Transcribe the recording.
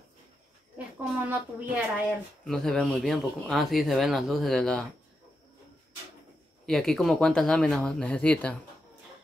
Es como no tuviera él. No se ve muy bien, porque... Ah, sí, se ven las luces de la... ¿Y aquí como cuántas láminas necesita?